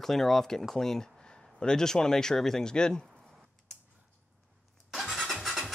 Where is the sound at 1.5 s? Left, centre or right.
Centre.